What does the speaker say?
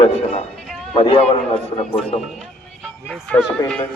రక్షణ, పర్యావరణ రక్షణ కోసం కశ్మీర్ నుంచి.